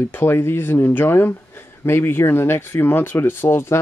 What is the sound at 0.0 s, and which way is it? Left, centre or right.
Speech, left.